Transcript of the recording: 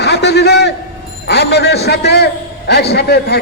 হাতে দিলে আপনাদের সাথে একসাথে।